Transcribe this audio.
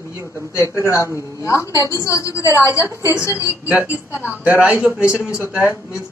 ये होता है, मतलब एक्टर का नाम नहीं है। मैं भी सोचूं कि the rise of nation एक किसका नाम? The rise of nation means होता है, मीन्स।